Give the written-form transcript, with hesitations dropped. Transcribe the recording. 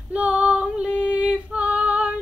Long live our